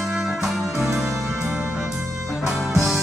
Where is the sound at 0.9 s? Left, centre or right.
Right.